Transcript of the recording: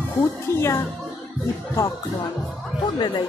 Kutija i poklon. Pogledaj.